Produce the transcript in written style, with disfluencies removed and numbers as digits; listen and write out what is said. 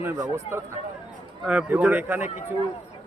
ব্যবস্থা থাকে এবং এখানে কিছু।